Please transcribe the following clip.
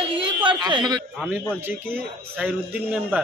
ইয়ে করছে। আমি বলছি কি, সাইরুদ্দিন মেম্বার।